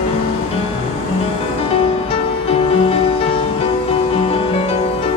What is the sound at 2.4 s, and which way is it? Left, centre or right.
Music, centre.